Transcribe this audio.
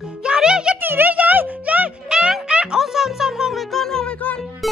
อย่าเด้ อย่าตีเด้ ยาย ยาย แอง แอง เอา ซ้อม ซ้อม ฮ้องไว้ก่อน ฮ้องไว้ก่อน